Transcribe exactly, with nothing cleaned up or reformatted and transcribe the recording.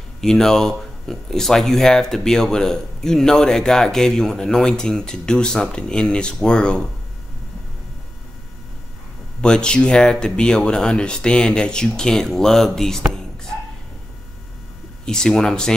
You know, it's like you have to be able to, you know that God gave you an anointing to do something in this world, but you have to be able to understand that you can't love these things. You see what I'm saying?